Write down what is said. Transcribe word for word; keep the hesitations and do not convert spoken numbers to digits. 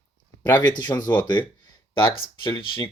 Prawie tysiąc złotych. Tak, z przeliczniku.